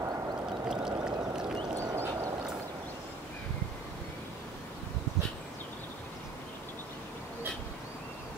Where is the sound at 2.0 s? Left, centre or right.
Right.